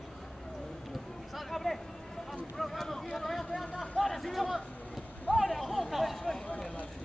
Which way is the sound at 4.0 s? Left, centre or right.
Centre.